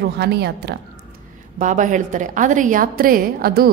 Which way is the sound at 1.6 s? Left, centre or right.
Right.